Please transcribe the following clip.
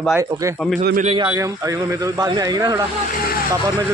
Bye. Okay, mummy से तो मिलेंगे आगे हम, अभी मम्मी तो बाद में आएंगे ना थोड़ा, पापा और मैं।